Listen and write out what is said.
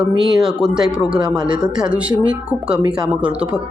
मी कोणताही प्रोग्राम आले तर त्या दिवशी मी खूप कमी कामं करतो फक्त.